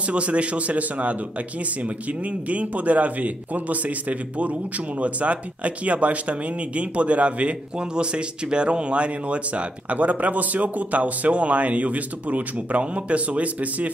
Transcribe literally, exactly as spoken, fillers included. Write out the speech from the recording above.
Se você deixou selecionado aqui em cima que ninguém poderá ver quando você esteve por último no WhatsApp, aqui abaixo também ninguém poderá ver quando você estiver online no WhatsApp. Agora, para você ocultar o seu online e o visto por último para uma pessoa específica,